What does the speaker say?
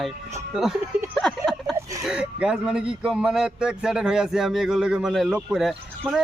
তো গাছ মানে কি কম, মানে এত এক্সাইটেড হয়ে আছি আমি এগুলোকে মানে লোক করে মানে।